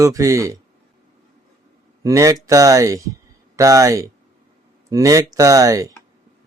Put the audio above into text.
টুপি। নেকটাই, টাই, নেকটাই।